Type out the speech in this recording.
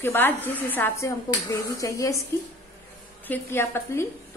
उसके बाद जिस हिसाब से हमको ग्रेवी चाहिए इसकी, थिक या पतली, तो।